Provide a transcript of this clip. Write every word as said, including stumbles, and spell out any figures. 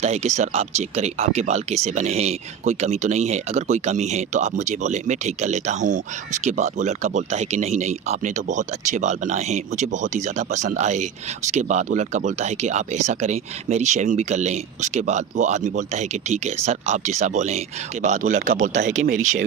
है कि सर आप चेक करें आपके बाल कैसे बने हैं, कोई कमी तो नहीं है, अगर कोई कमी है तो आप मुझे बोलें, मैं ठीक कर लेता हूँ। उसके बाद वो लड़का बोलता है कि नहीं नहीं, आपने तो बहुत अच्छे बाल बनाए हैं, मुझे बहुत ही ज़्यादा पसंद आए। उसके बाद वो लड़का बोलता है कि आप ऐसा करें मेरी शेविंग भी कर लें। उसके बाद वो आदमी बोलता है कि ठीक है सर, आप जैसा बोलें। उसके बाद वो लड़का बोलता है कि मेरी शेविंग।